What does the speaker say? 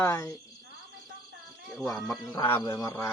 Wa măt ram, măt ram.